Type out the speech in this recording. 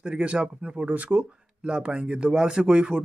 तरीके से आप अपने फ़ोटोज़ को ला पाएंगे। दोबारा से कोई फ़ोटो।